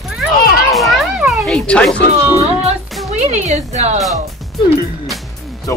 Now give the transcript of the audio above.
Hey, Tyson. Oh, how sweet he is, though. So.